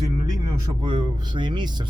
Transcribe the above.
Лінію, щоб в своє місце.